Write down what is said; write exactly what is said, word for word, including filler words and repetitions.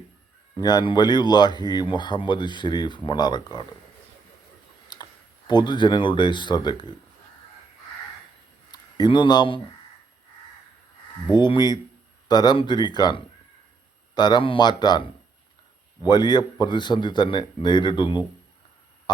ഞാൻ വലിയുല്ലാഹി മുഹമ്മദ് ഷെരീഫ് മണ്ണാർക്കാട്. പൊതുജനങ്ങളുടെ ശ്രദ്ധയ്ക്ക്, ഇന്ന് നാം ഭൂമി തരം തിരിക്കാൻ, തരം മാറ്റാൻ വലിയ പ്രതിസന്ധി തന്നെ നേരിടുന്നു.